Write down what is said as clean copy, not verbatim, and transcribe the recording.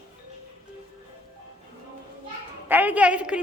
딸기 아이스크림.